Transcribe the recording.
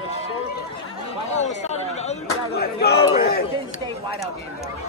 Oh, it's not even the other. Let's go, Penn State whiteout game, bro.